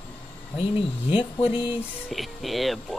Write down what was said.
वहिनी एक वरीस.